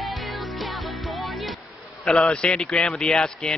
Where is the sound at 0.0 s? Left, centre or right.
Centre.